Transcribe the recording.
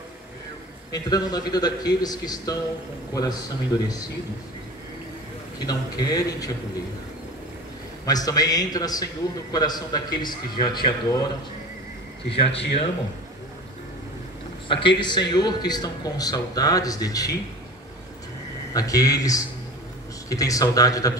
Entrando na vida daqueles que estão com o coração endurecido, que não querem te acolher. Mas também entra, Senhor, no coração daqueles que já te adoram, que já te amam. Aqueles, Senhor, que estão com saudades de ti, aqueles que têm saudade da